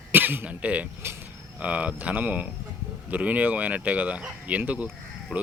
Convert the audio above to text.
అంటే ధనము దుర్వినియోగం అయినట్టే కదా. ఎందుకు? ఇప్పుడు